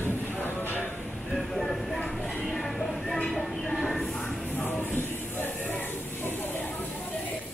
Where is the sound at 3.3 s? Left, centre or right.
Centre.